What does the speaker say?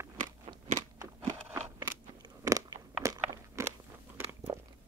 (no speech)